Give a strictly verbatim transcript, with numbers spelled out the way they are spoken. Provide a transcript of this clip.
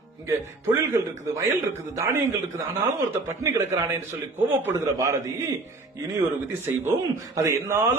இங்க தொழில்கள் இருக்குது, வயல் இருக்குது, தானியங்கள் இருக்குது, ஆனாலும் ஒருத்தர் பட்டினி கிடக்கிறானே என்று சொல்லி கோபப்படுகிற பாரதி, இனி ஒரு விதி செய்வோம், அதை என்னாலும்.